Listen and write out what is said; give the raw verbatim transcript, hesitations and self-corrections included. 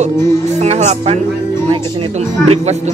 Setengah delapan naik ke sini tuh breakfast tuh.